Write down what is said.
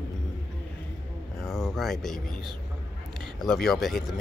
All right, babies. I love you all, but hate the